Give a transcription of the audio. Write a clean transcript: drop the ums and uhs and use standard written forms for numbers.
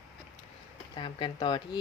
ตามกันต่อที่